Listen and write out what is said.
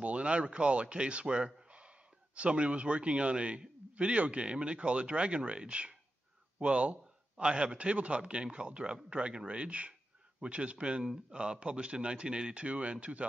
And I recall a case where somebody was working on a video game and they called it Dragon Rage. Well, I have a tabletop game called Dragon Rage, which has been published in 1982 and